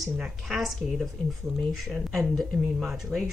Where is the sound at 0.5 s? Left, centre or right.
Centre.